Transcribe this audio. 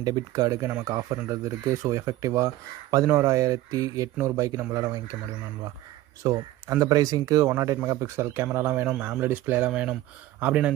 Debit கார்டுக்கு நமக்கு ஆஃபர்ன்றது இருக்குது. ஸோ எஃபெக்டிவாக 11,800 ரூபாய்க்கு நம்மளால் வாங்கிக்க முடியும் நண்பா. ஸோ அந்த ப்ரைஸிங்க்கு 108 மெகா பிக்சல் கேமராலாம் வேணும், ஆம்லெட் டிஸ்பிளேலாம் வேணும் அப்படின்னு.